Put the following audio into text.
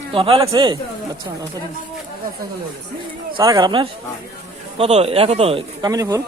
তোমার ভালো লাগছে? আচ্ছা, চারা কার আপনার? কত? এক কত কামিনী ফুল?